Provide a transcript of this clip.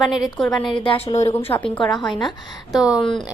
কোরবানির ঈদে আসলে ওইরকম শপিং করা হয় না। তো।